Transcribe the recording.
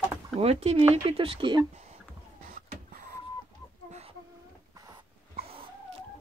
Вот тебе и петушки.